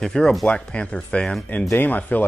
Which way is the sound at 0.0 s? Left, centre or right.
Centre.